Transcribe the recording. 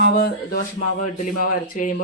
ദോശമാവ്, ഇഡ്ഡലി മാവ് അരച്ച് കഴിയുമ്പോൾ.